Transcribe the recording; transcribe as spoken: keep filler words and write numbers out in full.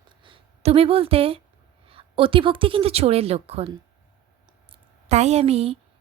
তুমি বলতে অতিভক্তি কিন্তু চোরের লক্ষণ। তাই আমি।